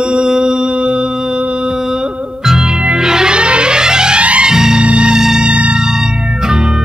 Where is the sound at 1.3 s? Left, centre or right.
Right.